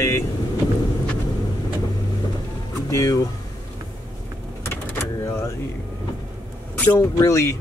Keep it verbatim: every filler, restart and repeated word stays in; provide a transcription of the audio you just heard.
They do or, uh, don't really.